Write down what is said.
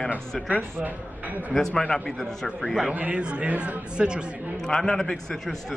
Of citrus, this might not be the dessert for you. Right, it is citrusy. I'm not a big citrus.